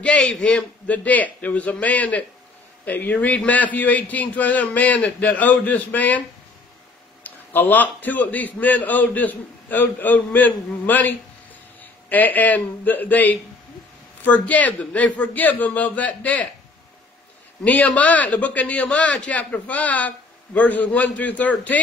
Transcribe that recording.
Forgave him the debt. There was a man that you read Matthew 18:20, a man that owed this man a lot. Two of these men owed men money, and they forgave them. They forgive them of that debt. Nehemiah, the book of Nehemiah, chapter 5, verses 1 through 13.